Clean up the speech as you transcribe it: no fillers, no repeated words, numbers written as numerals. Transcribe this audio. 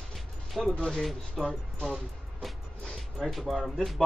So I'm gonna go ahead and start from right to bottom. This